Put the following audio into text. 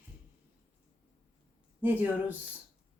Ne diyoruz?